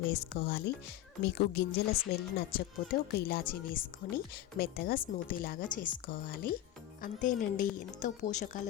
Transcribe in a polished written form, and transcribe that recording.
వేసుకోవాలి. మీకు గింజల స్మెల్ నచ్చకపోతే ఒక ఇలాచీ వేసుకొని మెత్తగా స్మూతీ లాగా చేసుకోవాలి. అంతేనండి, ఎంతో పోషకాలు.